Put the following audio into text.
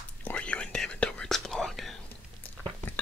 Were you in David Dobrik's vlog?